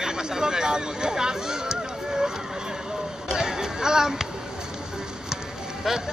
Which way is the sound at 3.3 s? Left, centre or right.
Centre.